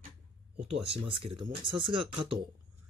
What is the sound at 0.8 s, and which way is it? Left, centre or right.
Speech, right.